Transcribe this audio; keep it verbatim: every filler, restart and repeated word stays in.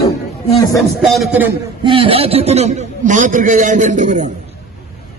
ഈ സംസ്ഥാനത്തിനും ഈ രാജ്യത്തിനും മാതൃകയാവേണ്ടവരാണ്.